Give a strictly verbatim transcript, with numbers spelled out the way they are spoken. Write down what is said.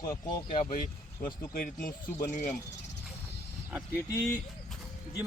કહો કે આ ભાઈ વસ્તુ કઈ રીતનું શું બન્યું એમ. આ ટેટી જે.